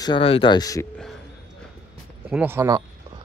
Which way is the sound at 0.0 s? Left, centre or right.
Left.